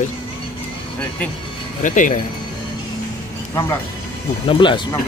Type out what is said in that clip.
Rating. Rating ya? 16. 16.